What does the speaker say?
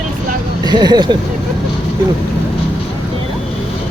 తిను.